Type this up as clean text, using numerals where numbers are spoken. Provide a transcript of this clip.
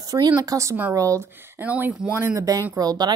3 in the customer world and only 1 in the bank world, but I